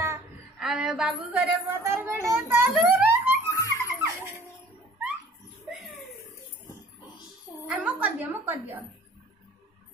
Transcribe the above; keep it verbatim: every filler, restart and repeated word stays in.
ଆମେ ବାବୁ ଘରେ ପତର ଗୋଟେ ତାଲୁ। ମୁଁ କରିଦିଅ, ମୁଁ କରିଦିଅ।